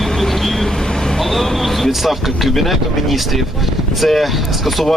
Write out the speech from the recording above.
Відставка Кабінету міністрів, це скасування.